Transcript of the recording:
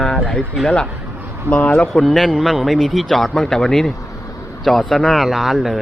หลายทีแล้วล่ะ มาแล้วคนแน่นมั่งไม่มีที่จอดมั่งแต่วันนี้นี่ จอดซะหน้าร้านเลย